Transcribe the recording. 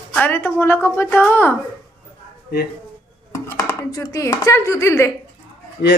अरे तो मोला का पता? ये जूती है, चल जूती दे। ये।